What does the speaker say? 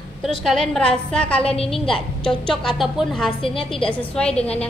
Terus kalian merasa kalian ini nggak cocok ataupun hasilnya tidak sesuai dengan yang